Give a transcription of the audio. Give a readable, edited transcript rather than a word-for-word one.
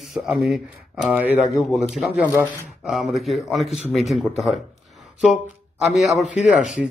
আমি এর আগেও বলেছিলাম যে আমাদেরকে অনেক কিছু মেনটেন করতে হয়। সো আমি আবার ফিরে আসি।